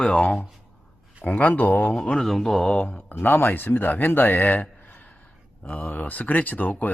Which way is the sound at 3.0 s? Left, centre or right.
Left.